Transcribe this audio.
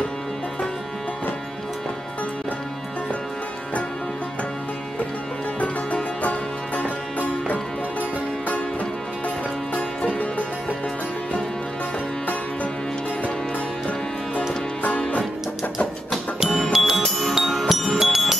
(no speech)